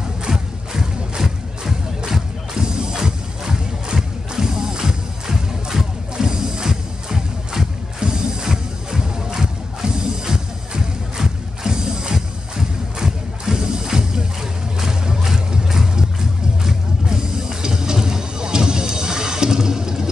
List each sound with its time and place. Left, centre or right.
0.2 s music: centre